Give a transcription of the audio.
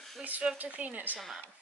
We still have to clean it somehow.